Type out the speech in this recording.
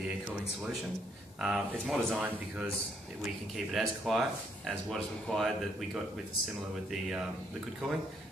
Air cooling solution. It's more designed because we can keep it as quiet as what is required that we got with similar with the liquid cooling.